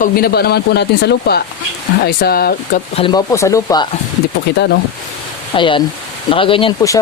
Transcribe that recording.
Pag binaba naman po natin sa lupa, ay sa halimbawa po sa lupa, hindi po kita, no? Ayan, nakaganyan po siya.